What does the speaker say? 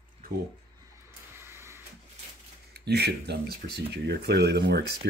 Cool. You should have done this procedure. You're clearly the more experienced.